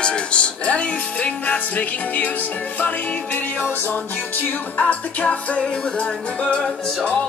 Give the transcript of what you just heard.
Anything that's making news, funny videos on YouTube, at the cafe with Angry Birds. All